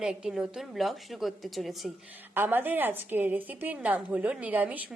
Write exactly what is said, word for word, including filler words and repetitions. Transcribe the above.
একটি নতুন ব্লগ শুরু করতে চলেছি। আমাদের আজকের রেসিপির নাম হলো নিরামিষ।